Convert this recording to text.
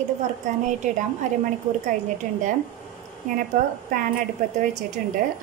ഇത് വറുക്കാനായിട്ടിടാം. അരമണിക്കൂർ കഴിഞ്ഞിട്ടുണ്ട്. ഞാനപ്പോൾ പാൻ അടുപ്പത്ത് വെച്ചിട്ടുണ്ട്.